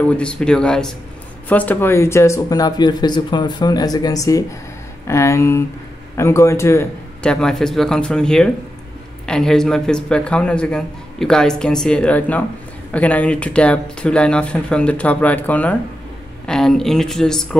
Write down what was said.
With this video, guys. First of all, you just open up your Facebook from your phone, as you can see, and I'm going to tap my Facebook account from here, and here's my Facebook account, as you guys can see it right now. Okay, now you need to tap three line option from the top right corner, and you need to just scroll.